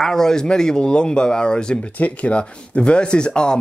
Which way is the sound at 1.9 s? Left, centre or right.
Left.